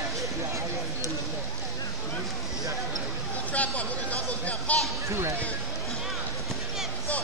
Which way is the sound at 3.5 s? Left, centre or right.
Centre.